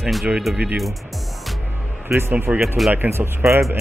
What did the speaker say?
Enjoy the video. Please don't forget to like and subscribe.